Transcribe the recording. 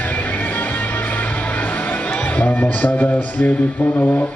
Tamo sada slijedi ponovo.